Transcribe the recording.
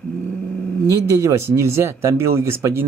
Нет, дядя Вася, нельзя, там белый господин.